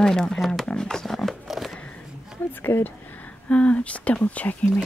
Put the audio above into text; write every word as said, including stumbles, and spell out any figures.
I don't have them, so that's good. Uh, just double checking, make